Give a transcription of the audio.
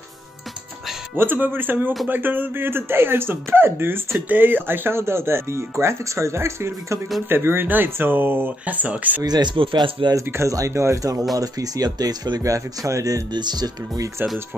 What's up, everybody? Sammy, welcome back to another video. Today I have some bad news. Today I found out that the graphics card is actually going to be coming on February 9th, so that sucks. The reason I spoke fast for that is because I know I've done a lot of PC updates for the graphics card and it's just been weeks at this point.